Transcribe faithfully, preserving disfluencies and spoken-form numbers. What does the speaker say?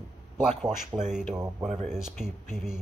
Blackwash blade or whatever it is, P V.